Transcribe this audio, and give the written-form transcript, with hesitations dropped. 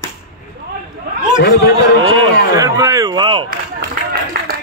और बेहतरीन shot. Drive, wow.